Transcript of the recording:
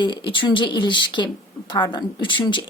Üçüncü ilişki, pardon, üçüncü.